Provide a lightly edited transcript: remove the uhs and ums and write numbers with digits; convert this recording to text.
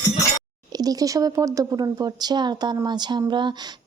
এদিকে সবাই পদ্মপুরাণ পড়ছে, আর তার মাঝে আমরা।